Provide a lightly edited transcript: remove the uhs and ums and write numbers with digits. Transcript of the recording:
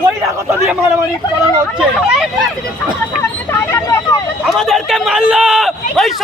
বহিরাগত দিয়ে মারামারি করানো হচ্ছে। আমাদেরকে মারলো ওই।